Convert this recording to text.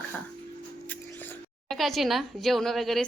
खा. सकाळची ना जेवण वगैरे.